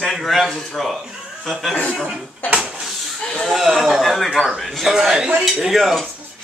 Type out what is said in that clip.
10 grams of throw up. In the garbage. All right, here you go.